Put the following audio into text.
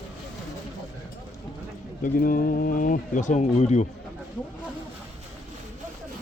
여기는 여성 의류.